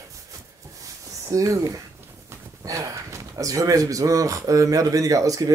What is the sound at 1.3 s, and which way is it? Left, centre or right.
Speech, right.